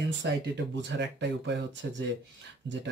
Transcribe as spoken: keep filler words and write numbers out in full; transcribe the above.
Site এটা বোঝার একটাই উপায় হচ্ছে যে যেটা।